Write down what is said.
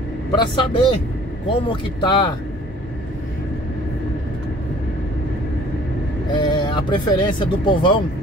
Para saber como que tá a preferência do povão.